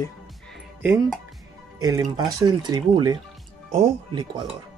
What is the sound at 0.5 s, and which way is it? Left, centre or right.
Music, centre.